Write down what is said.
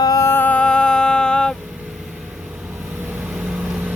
บ